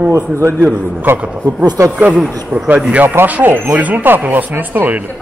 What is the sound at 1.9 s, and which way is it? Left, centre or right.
Speech, centre.